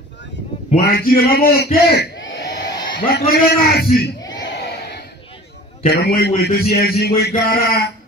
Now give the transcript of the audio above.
Mwanchire baboke bakore egasi. Kero mwaigwete siensi ngoikara.